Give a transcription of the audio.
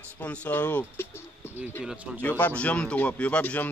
Sponsor yo. Wi, ke lòt sponsor yo p ap janm twòp, yo p ap janm.